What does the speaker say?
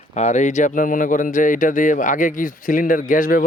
আর এই যে আপনার মনে করেন যে এটা দিয়ে আগে কি সিলিন্ডার গ্যাস ব্যবহার।